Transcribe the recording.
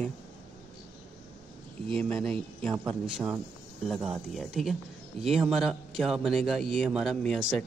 ये मैंने यहाँ पर निशान लगा दिया है, ठीक है। ये हमारा क्या बनेगा, ये हमारा मियासेट।